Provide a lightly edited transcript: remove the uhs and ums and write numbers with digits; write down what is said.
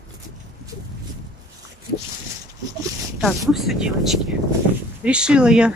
Так, ну все, девочки. Решила я.